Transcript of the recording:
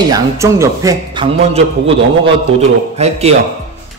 양쪽 옆에 방 먼저 보고 넘어가 보도록 할게요.